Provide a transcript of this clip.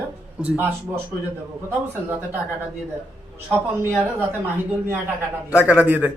জি। বাস বস করে দেবো, কথা বলছেন, যাতে টাকাটা দিয়ে দেয় স্বপন মিয়ারে, যাতে মাহিদুল মিয়া টাকাটা দিয়ে দেয়।